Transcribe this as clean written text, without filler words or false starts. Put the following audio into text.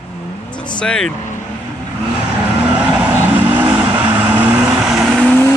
It's insane.